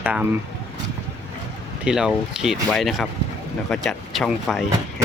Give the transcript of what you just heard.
ตาม ที่เราขีดไว้นะครับ แล้วก็จัดช่องไฟให้